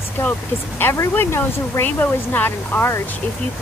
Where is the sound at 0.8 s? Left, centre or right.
Left.